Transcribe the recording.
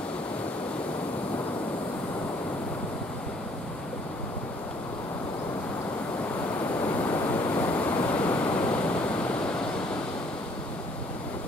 (no speech)